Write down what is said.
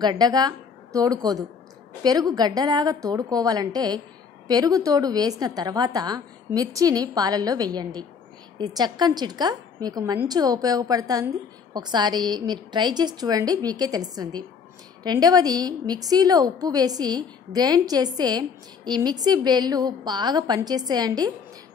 గడ్డగా తోడుకోదు. పెరుగు గడ్డలాగా తోడుకోవాలంటే పెరుగు తోడు వేసిన తర్వాత మిర్చిని పాలల్లో వేయండి. ఇది చక్కని చిట్కా, మీకు మంచిగా ఉపయోగపడుతుంది. ఒకసారి మీరు ట్రై చేసి చూడండి, మీకే తెలుస్తుంది. రెండవది, మిక్సీలో ఉప్పు వేసి గ్రైండ్ చేస్తే ఈ మిక్సీ బ్లేడ్లు బాగా పనిచేస్తాయండి.